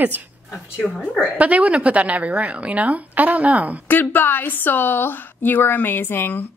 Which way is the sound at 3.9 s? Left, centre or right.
Left.